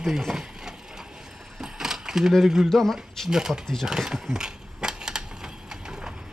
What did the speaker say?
Değil. Birileri güldü ama içinde patlayacak.